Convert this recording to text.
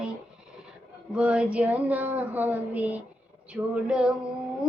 ભજન હવે છોડવું.